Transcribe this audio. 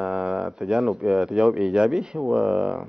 تجاوب إيجابي.